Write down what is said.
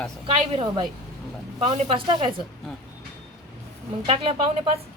काय बी राहू बाई, 4:45 टाकायचं. मग टाकल्या 4:45.